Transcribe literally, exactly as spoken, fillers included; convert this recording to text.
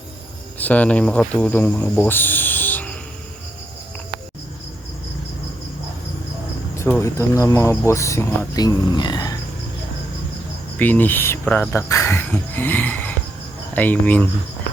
Sana ay makatulong, mga boss. So ito na, mga boss, yung ating finished product. I mean.